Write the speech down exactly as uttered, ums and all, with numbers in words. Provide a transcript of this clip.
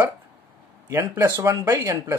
N plus one by n plus.